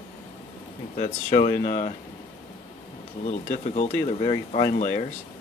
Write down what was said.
I think that's showing a little difficulty. They're very fine layers.